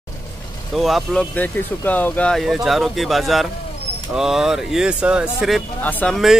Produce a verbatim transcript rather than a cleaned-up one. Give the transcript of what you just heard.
तो आप लोग देख ही चुका होगा ये जारोकी बाजार, और ये सिर्फ असम में।